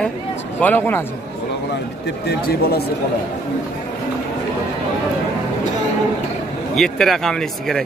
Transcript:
Bola xonasi. Bola xonani bitta bitta emchak bolasi qoladi. 7 raqamli sigir.